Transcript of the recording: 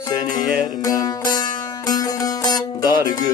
Seni yermem. Dar.